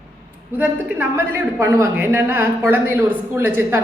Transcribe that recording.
உதாரணத்துக்கு நம்ம இதிலே இப்படி பண்ணுவாங்க. என்னென்னா, குழந்தையில ஒரு ஸ்கூலில் சேர்த்தா.